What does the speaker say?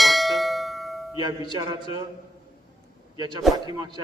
वाटतं. या विचाराचं, याच्या पाठीमागच्या.